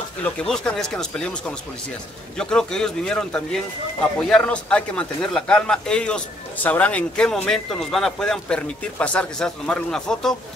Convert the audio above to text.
Y lo que buscan es que nos peleemos con los policías. Yo creo que ellos vinieron también a apoyarnos, hay que mantener la calma, ellos sabrán en qué momento nos van a puedan permitir pasar, quizás tomarle una foto.